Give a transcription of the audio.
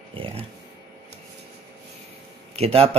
Ya. Kita